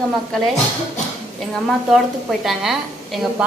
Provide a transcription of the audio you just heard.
மக்களே, எங்கள் அம்மா தோட்டத்துக்கு போயிட்டாங்க. எங்கள்.